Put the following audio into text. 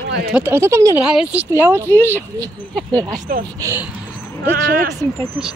Вот это мне нравится, что я вот вижу. Что? Да, человек симпатичный.